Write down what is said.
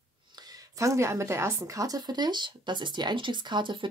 Fangen wir an mit der ersten Karte für dich. Das ist die Einstiegskarte für